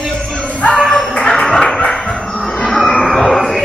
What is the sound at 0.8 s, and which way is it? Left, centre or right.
Music, centre.